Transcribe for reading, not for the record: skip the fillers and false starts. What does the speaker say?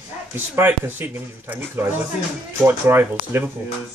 despite conceding an injury time equaliser to arch rivals Liverpool.